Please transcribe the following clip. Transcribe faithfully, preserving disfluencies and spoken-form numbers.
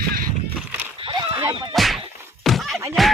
અલ્યા પતંગ. અલ્યા.